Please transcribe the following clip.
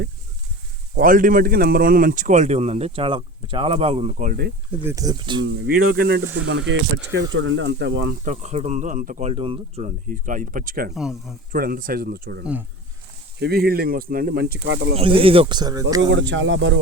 Quality మట్టుకి number 1 మంచి quality ఉందండి. చాలా చాలా బాగుంది క్వాలిటీ. ఇది చూపించు. వీడియోకి ఏంటంటే ఇప్పుడు మనకి పచ్చికాయ చూడండి, అంత అంత క్వాలిటీ ఉందో, అంత క్వాలిటీ ఉందో చూడండి. ఇది పచ్చికాయ. అవును అవును. చూడండి ఎంత సైజ్ ఉందో చూడండి. హెవీ హీల్డింగ్ వస్తుందండి, మంచి కాటలు. ఇది ఒకసారి. బరువు కూడా చాలా బరువు.